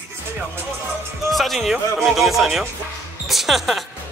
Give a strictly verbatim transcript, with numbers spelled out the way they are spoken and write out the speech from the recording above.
사진이요? I mean, 동영상이요?